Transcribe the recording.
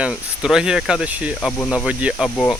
Строгі екадаші або на воді, або